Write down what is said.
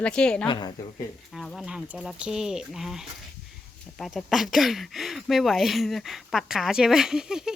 ระเข้เนาะ ว่านหางจระเข้ ว่านหางจระเข้นะคะ เดี๋ยวป้าจะตัดก่อน ไม่ไหว ปักขาใช่ไหม